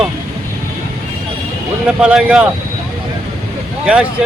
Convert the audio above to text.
ఉన్న పలంగా గ్యాస్.